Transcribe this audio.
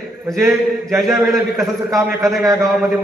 म्हणजे ज्या ज्या वेळेला विकासाचं काम एखाद्या गावामध्ये.